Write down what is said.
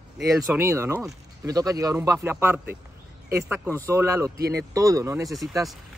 El sonido, ¿no? Me toca llevar un bafle aparte. Esta consola lo tiene todo, no necesitas.